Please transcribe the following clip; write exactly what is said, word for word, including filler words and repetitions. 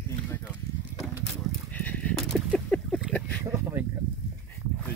Seems like a dinosaur. Oh my god.